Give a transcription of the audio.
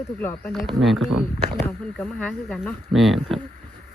ทุกรอบปานใด แม่นครับผม พี่น้องเพิ่นก็มาหาคือกันเนาะ แม่นครับ